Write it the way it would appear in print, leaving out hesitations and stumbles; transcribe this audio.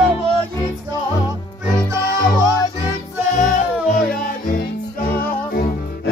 Wodzicka, pytała dziewce o Janicka.